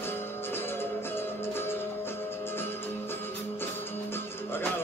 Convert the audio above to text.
I got